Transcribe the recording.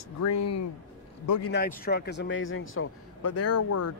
Green Boogie Nights truck is amazing. So, but there were